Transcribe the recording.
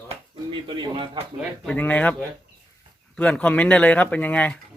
มันมีตัวนี้มาทับเลย เป็นยังไงครับ เพื่อนคอมเมนต์ได้เลยครับเป็นยังไง